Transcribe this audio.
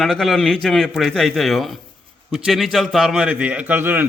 నడకలో నీచం ఎప్పుడైతే అవుతాయో ఉచ్చ నీచాలు తారుమారైతాయి. ఇక్కడ చూడండి.